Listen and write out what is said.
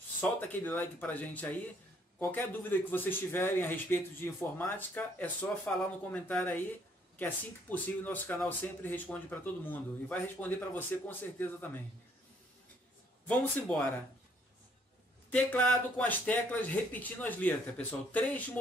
Solta aquele like pra gente aí. Qualquer dúvida que vocês tiverem a respeito de informática, é só falar no comentário aí, que assim que possível nosso canal sempre responde para todo mundo. E vai responder para você com certeza também. Vamos embora. Teclado com as teclas repetindo as letras, pessoal. Três